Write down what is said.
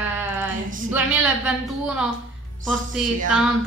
il 2021 porti tanta